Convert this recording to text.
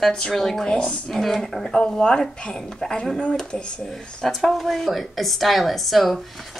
That's really cool. And then a lot of pens, but I don't know what this is. That's probably a stylus. So